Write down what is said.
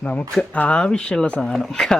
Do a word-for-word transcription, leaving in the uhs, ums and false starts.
നമുക്ക് ആവശ്യമുള്ള സാധനം.